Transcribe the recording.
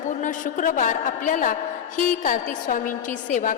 पूर्ण शुक्रवार आपल्याला ही कार्तिक स्वामींची सेवा.